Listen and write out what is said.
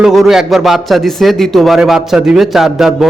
গরু একবার বাচ্চা দিছে, দ্বিতীয়বারে বাচ্চা দিবে, 4 দাঁত।